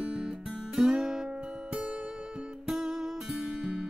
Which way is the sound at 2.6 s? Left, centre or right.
Centre.